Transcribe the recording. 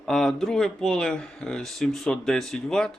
А друге поле 710 Вт.